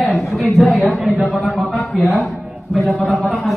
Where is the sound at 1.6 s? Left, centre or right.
Centre.